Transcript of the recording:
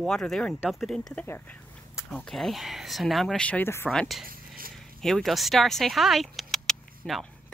Water there and dump it into there. Okay, so now I'm going to show you the front. Here we go. Star, say hi. No.